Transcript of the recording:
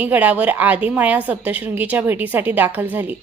गडावर आदिमाया सप्तशृंगीच्या भेटीसाठी दाखल झाली.